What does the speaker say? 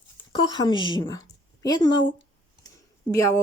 Kocham zimę. Jedną białą.